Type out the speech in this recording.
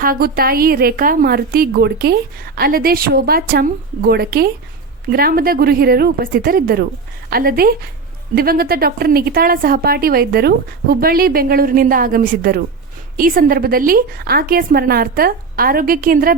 ಹಾಗೂ ತಾಯಿ ರೇಖಾ ಮಾರುತಿ ಗೋಡ್ಕೆ, ಅಲ್ಲದೆ ಶೋಭಾ ಚಮ್ ಗೋಡಕೆ, ಗ್ರಾಮದ ಗುರುಹಿರಿಯರು ಉಪಸ್ಥಿತರಿದ್ದರು. ಅಲ್ಲದೆ ದಿವಂಗತ ಡಾಕ್ಟರ್ ನಿಖಿತಾಳ ಸಹಪಾಠಿ ವೈದ್ಯರು ಹುಬ್ಬಳ್ಳಿ, ಬೆಂಗಳೂರಿನಿಂದ ಆಗಮಿಸಿದ್ದರು. ಈ ಸಂದರ್ಭದಲ್ಲಿ ಆಕೆಯ ಸ್ಮರಣಾರ್ಥ ಆರೋಗ್ಯ ಕೇಂದ್ರ.